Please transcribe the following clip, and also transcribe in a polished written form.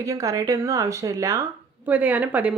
കറിയുടെ ഒന്നും ആവശ്യമില്ല. ഇപ്പോൾ ഇത് ഞാൻ 13